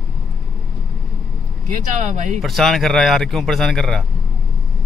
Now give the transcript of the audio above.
क्या चाहे भाई? परेशान कर रहा है यार, क्यों परेशान कर रहा?